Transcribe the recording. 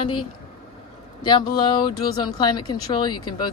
Down below, dual zone climate control. You can both